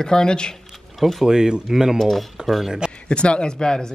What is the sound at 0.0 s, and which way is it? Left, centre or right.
Speech, centre.